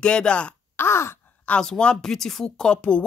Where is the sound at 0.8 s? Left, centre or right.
Left.